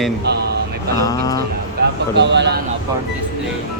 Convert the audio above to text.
Oo, may palugit sila. Kaya pagka wala na, for display yung